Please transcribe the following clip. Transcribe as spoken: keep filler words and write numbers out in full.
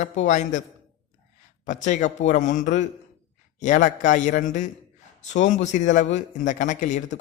சிறப்பு வாய்ந்தது. பச்சை கற்பூரம் ஒன்று, ஏலக்காய் இரண்டு, சோம்பு சிறிதளவு இந்த கணக்கில் எடுத்து.